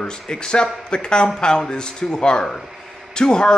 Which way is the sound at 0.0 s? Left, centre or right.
Centre.